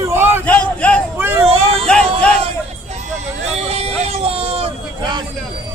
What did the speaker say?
Justice!